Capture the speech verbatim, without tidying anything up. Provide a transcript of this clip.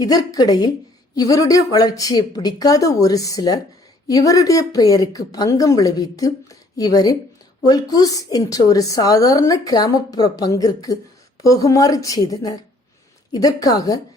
இதற்கிடையில் இவருடைய வளர்ச்சியை பிடிக்காத ஒரு சிலர் இவருடைய பெயருக்கு பங்கம் விளைவித்து இவரை ஒல்கூஸ் என்ற ஒரு சாதாரண கிராமப்புற பங்கிற்கு போகுமாறு செய்தனர். இதற்காக.